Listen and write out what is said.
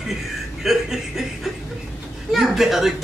You better.